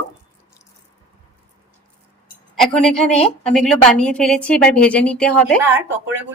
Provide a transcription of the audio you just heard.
এখন এখানে আমি এগুলো বানিয়ে ফেলেছি, এবার ভেজে নিতে হবে। এবার পকোড়াগুলো।